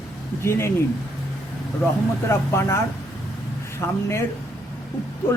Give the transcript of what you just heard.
জেনে নিন। রহমত রাব্বানার সামনের উত্তর।